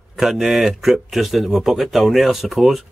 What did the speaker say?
Can drip just into a bucket down there, I suppose.